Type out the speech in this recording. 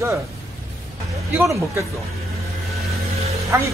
이거는 먹겠어. 향이.